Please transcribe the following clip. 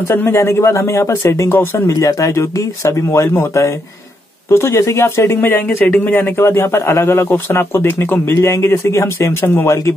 Function में जाने के बाद हमें यहाँ पर सेटिंग का ऑप्शन मिल जाता है, जो कि सभी मोबाइल में होता है। दोस्तों जैसे कि आप सेटिंग में जाएंगे, सेटिंग में जाने के बाद यहाँ पर अलग अलग ऑप्शन आपको देखने को मिल जाएंगे। जैसे कि हम सैमसंग मोबाइल की